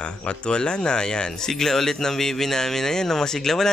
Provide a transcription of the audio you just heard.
At wala na, yan. Sigla ulit ng baby namin. Ayan, masigla. Wala.